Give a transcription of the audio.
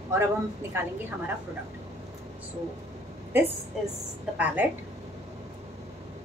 और अब हम निकालेंगे हमारा product. So this is the palette.